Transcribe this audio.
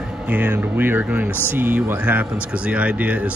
And we are going to see what happens, because the idea is